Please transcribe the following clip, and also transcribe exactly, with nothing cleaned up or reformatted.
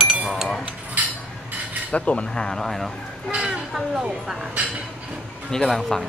อ๋อ แล้วตัวมันหาเนาะไอ้เนาะ หน้าตลกอ่ะ นี่กำลังสั่ง